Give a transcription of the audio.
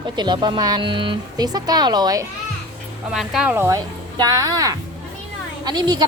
ก็จะเหลือประมาณตีสัก900ประมาณ900จ้า อันนี้มีกระ